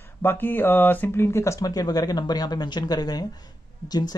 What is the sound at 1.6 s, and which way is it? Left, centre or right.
Speech, left.